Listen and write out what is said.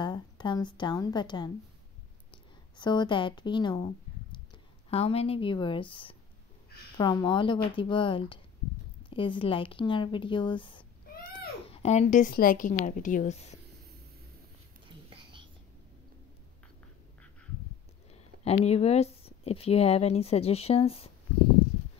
Thumbs down button so that we know how many viewers from all over the world is liking our videos and disliking our videos. And viewers, if you have any suggestions